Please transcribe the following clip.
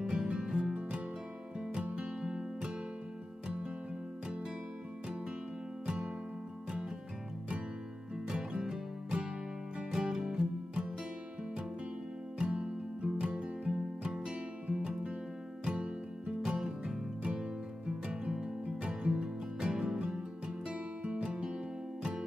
(no speech)